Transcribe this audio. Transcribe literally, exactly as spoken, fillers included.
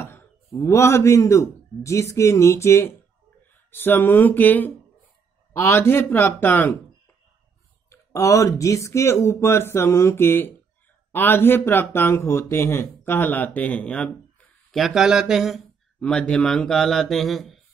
वह बिंदु जिसके नीचे समूह के आधे प्राप्तांक और जिसके ऊपर समूह के आधे प्राप्तांक होते हैं कहलाते हैं। यहाँ क्या कहलाते हैं? मध्यमांक कहलाते हैं।